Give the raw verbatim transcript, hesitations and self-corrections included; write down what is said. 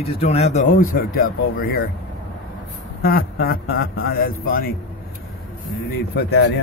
Just don't have the hose hooked up over here. That's funny. You need to put that in.